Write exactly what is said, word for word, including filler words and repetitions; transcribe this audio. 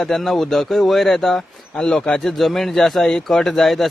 तेन्ना उदकय वयर येता आनी लोकांची जमीन जी आसा ही कट जायत आसा.